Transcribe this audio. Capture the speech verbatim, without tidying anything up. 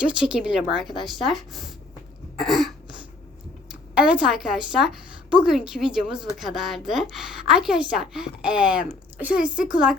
Çekebilirim arkadaşlar. Evet arkadaşlar, bugünkü videomuz bu kadardı. Arkadaşlar, ee, şöyle size kulak